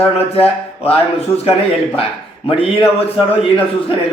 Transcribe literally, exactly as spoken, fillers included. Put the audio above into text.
వచ్చా, ఆయన చూసుకొని వెళ్ళిపోయా. మరి ఈయన వచ్చాడో ఈయన చూసుకొని.